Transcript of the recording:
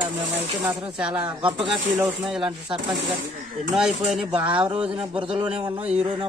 మేమైతే మాత్రం చాలా గొప్పగా ఫీల్ అవుతున్నాం. ఇలాంటి సర్పంచ్ గారు ఎన్నో అయిపోయినాయి. ఆ రోజున బురదలోనే ఉన్నాం, ఈ రోజున.